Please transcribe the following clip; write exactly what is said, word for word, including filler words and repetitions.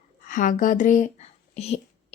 ಹಾಗಾದರೆ.